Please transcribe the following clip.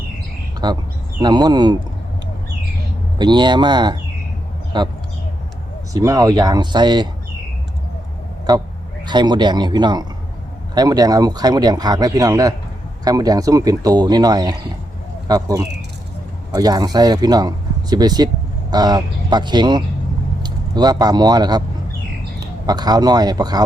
ครับน้ำมนต์ ไปแย่มา ครับ สิมาเอายางใส่ กับไข่มดแดงนี่พี่น้อง ไข่มดแดงเอาไข่มดแดงผักนะพี่น้องเด้อไข่มดแดงซุ่มเป็นโตนิดหน่อย ครับผม เอายางใส่แล้วพี่น้องสิไปซิด ปลาเข็ง หรือว่าปลาหมอเหรอครับ ปลาขาวน้อยปลาขาว